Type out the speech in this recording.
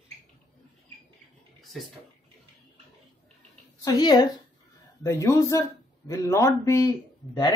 System. So here the user will not be